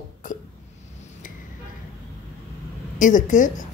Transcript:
இதுக்கு.